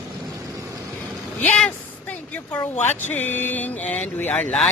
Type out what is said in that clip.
Yes! Thank you for watching and we are live.